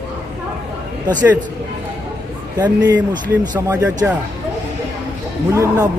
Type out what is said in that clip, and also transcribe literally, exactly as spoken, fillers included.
तसेच त्यांनी मुस्लिम समाजाच्या मुलींना.